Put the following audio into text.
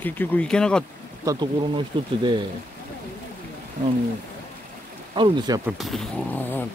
結局行けなかったところの一つで、あるんですよ、やっぱり。